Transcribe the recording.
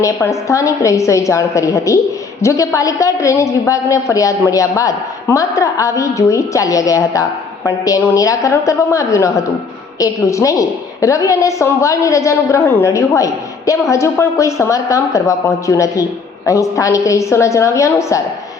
પણ સ્થાનિક રહીશોએ જાણ કરી હતી. જો કે પાલિકા ડ્રેનેજ વિભાગને ફરિયાદ મળ્યા બાદ માત્ર આવી જોઈ ચાલ્યા ગયા હતા, પણ તેનું નિરાકરણ કરવામાં આવ્યું ન હતું. એટલું જ નહીં, રવિ અને સોમવારની રજાનું ગ્રહણ નડ્યું હોય તેમ હજુ પણ કોઈ સમારકામ કરવા પહોંચ્યું નથી. અહીં સ્થાનિક રહીશોના જણાવ્યા અનુસાર.